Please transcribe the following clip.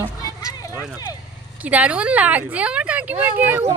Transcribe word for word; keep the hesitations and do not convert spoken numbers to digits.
কি দারুণ লাগছে আমার কাকিমাকে।